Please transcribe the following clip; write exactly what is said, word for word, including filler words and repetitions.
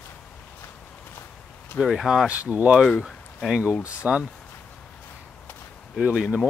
Very harsh, low angled sun early in the morning.